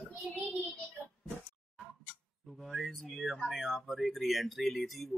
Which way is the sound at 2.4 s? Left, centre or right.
Centre.